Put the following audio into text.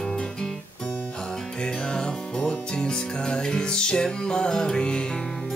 Her hair 14 skies shimmering.